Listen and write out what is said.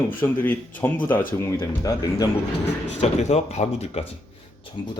옵션들이 전부 다 제공이 됩니다. 냉장고부터 시작해서 가구들까지 전부 다.